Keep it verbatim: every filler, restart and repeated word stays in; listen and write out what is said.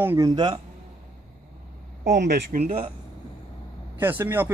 on günde, on beş günde kesim yapıyoruz.